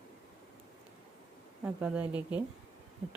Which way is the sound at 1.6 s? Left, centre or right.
Centre.